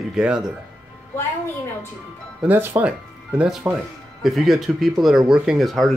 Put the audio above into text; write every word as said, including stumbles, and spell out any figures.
You gather. Well, I only emailed two people. And that's fine. And that's fine. If you get two people that are working as hard as